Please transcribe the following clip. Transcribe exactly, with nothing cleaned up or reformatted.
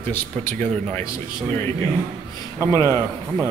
This put together nicely. So there you go. I'm gonna I'm gonna.